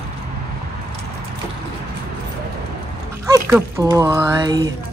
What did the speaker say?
Hi, good boy.